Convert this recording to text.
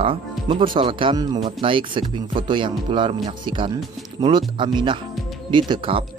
Mempersoalkan memuat naik sekeping foto yang tular menyaksikan mulut Aminah ditekap.